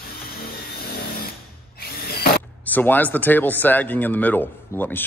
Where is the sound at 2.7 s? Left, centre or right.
Centre.